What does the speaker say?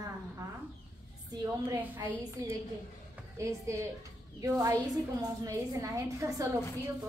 Ajá. Sí, hombre, ahí sí de que, yo ahí sí como me dicen la gente, solo pido, pero